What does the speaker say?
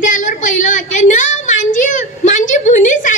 आल्यावर पहिलं वाक्य न मांजी मांजी भुनी.